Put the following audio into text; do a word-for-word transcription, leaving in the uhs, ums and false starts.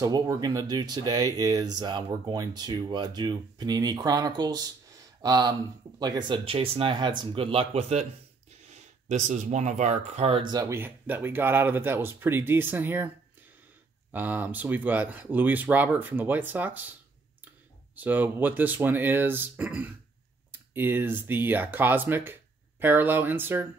So what we're gonna do today is uh, we're going to uh, do Panini Chronicles. Um, like I said, Chase and I had some good luck with it. This is one of our cards that we that we got out of it that was pretty decent here. Um, so we've got Luis Robert from the White Sox. So what this one is, is the uh, Cosmic Parallel insert.